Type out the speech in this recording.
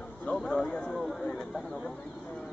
No, pero había sido ventaja nosotros.